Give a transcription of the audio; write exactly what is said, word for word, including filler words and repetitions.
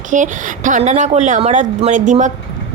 খেয়ে ঠান্ডা না করলে আমার আর মানে দিমাগ।